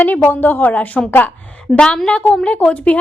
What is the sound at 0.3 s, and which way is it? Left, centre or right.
Speech, left.